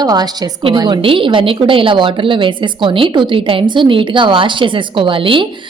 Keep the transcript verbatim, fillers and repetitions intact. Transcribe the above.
Wash చేసుకోవాలి. ఇదిగోండి, ఇవన్నీ కూడా ఇలా వాటర్లో వేసేసుకొని two three times నీట్గా వాష్ చేసేసుకోవాలి.